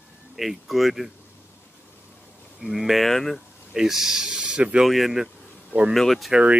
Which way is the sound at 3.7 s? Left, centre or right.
Centre.